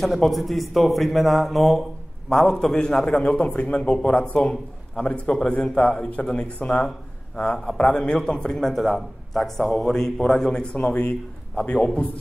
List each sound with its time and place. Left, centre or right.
0.0 s a man's voice: centre; by 6.9 s left
7.3 s a man's voice: centre
10.8 s speech: left